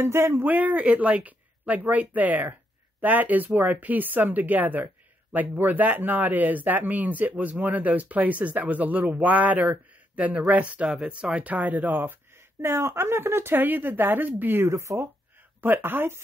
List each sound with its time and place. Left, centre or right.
0.0 s speech: right
0.5 s speech: right
14.7 s speech: right
15.6 s speech: right